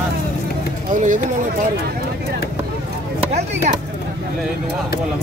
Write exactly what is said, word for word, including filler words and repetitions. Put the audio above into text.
அதில் எதுனாலும் பாருங்க. இல்லை, இந்த ஓரம் போடலாமா?